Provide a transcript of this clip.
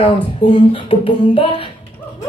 Boom, boom, boom, ba.